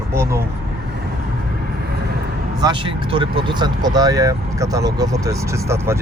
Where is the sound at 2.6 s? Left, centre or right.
Centre.